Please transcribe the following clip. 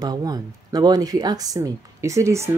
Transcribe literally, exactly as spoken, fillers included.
One. Number one, if you ask me, you see this.